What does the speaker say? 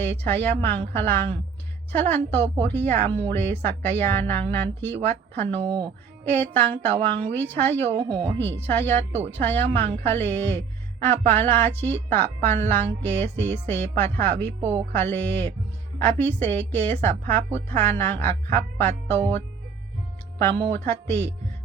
Jayamaṅgalaṃ. Jayanto bodhiyā mūle sakyānaṃ nandivaḍḍhano, etaṃ tvaṃ vijayo hohi jayassu jayamaṅgale, aparājitapallaṅke sīse paṭhavipokkhare, abhiseke sabbabuddhānaṃ aggappatto pamodati.